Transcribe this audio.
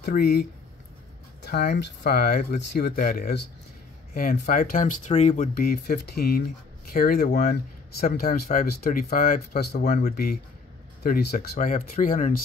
3 times 5, let's see what that is. And 5 times 3 would be 15. Carry the 1. 7 times 5 is 35, plus the 1 would be 36. So I have 300.